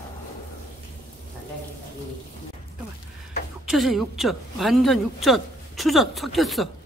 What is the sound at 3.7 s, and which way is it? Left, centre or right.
Speech, centre.